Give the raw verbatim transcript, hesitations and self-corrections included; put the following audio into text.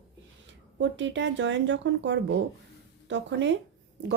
পট্টিটা join যখন করব তখনই।